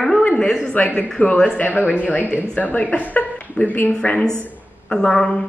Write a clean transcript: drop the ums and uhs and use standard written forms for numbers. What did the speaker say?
Remember when this was like the coolest ever when you like did stuff like that? We've been friends a long